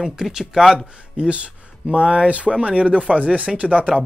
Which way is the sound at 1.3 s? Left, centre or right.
Right.